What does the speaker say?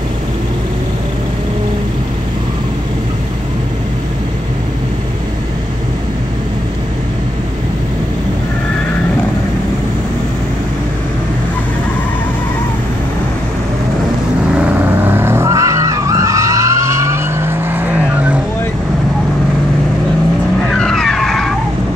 Yeah, boy.